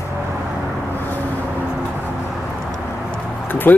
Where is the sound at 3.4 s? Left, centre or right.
Left.